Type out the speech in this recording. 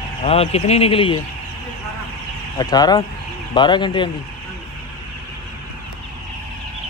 हाँ, कितनी निकली है? 18, 12 घंटे की।